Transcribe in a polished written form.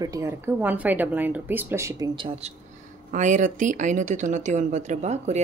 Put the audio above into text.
ப்ரிட்டியாக இருக்குது. 1599 rupees plus shipping charge. 1599 ரூபாய். Courier.